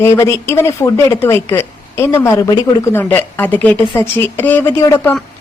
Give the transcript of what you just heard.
രേവതി ഇവന് ഫുഡ് എടുത്തു വയ്ക്ക് എന്ന് മറുപടി കൊടുക്കുന്നുണ്ട്. അത് കേട്ട് സച്ചി രേവതിയോടൊപ്പം